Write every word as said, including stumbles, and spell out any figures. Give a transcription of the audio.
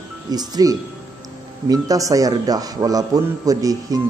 Isteri minta saya redah walaupun pedih hingga.